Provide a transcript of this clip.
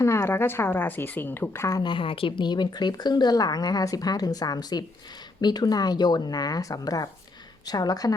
นารักชาวราศีสิงห์ทุกท่านนะคะ คลิปนี้เป็นคลิปครึ่งเดือนหลังนะคะ 15-30 มิถุนายนนะสำหรับชาวลัคนา